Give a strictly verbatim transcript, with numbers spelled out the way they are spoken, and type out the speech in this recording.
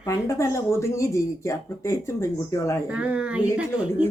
പണ്ടതല്ല, ഒതുങ്ങി ജീവിക്കുക, പ്രത്യേകിച്ചും പെൺകുട്ടികളായ വീട്ടിൽ ഒതുങ്ങി.